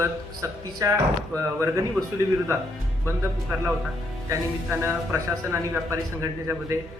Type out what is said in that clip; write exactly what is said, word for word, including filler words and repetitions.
सक्तीच्या अ, वर्गणी वसुलीविरोधात बंद पुकारला होता. त्यानिमित्तानं प्रशासन आणि व्यापारी संघटनेच्या मध्ये.